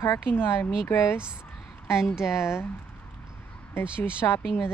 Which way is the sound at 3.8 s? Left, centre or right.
Right.